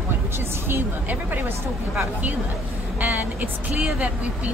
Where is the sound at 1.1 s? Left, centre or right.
Right.